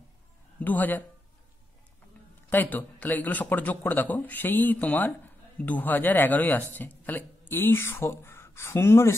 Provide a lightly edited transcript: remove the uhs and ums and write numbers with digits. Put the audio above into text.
2000, তাই তো? তাহলে এগুলো সব করে যোগ করে দেখো, সেই তোমার 2011ই আসছে। তাহলে এই শূন্য।